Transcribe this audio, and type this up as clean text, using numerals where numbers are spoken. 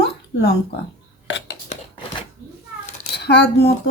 লঙ্কা, স্বাদ মতো।